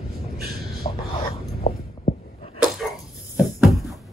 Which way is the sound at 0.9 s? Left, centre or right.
Left.